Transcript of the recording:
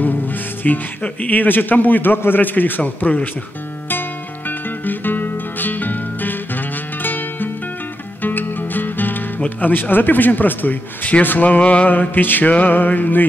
Грусти. И, значит, там будет два квадратика этих самых проигрышных. Вот. А, значит, а запев очень простой. Все слова печальные.